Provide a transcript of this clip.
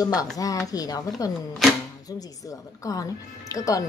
Mở ra thì nó vẫn còn dung dịch rửa vẫn còn ấy. Cứ còn.